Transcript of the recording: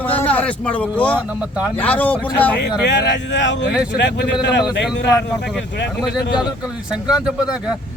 Arrest ಮಾಡಬೇಕು. ನಮ್ಮ ತಾಳ್ಮೆ ಯಾರೋ ಒಬ್ಬರನ್ನ ಬಿಹಾರ ರಾಜ್ಯದ ಅವರು ಗಣೇಶ ಚತುರ್ಥಿ ಮೇಲೆ ನಮ್ಮಲ್ಲಿ ಕಲ್ಲು ಮಾಡ್ಕೋಬೇಕು. ಹನುಮ ಜಯಂತಿ ಆದ್ರೂ ಈ ಸಂಕ್ರಾಂತಿ ಹಬ್ಬದಾಗ.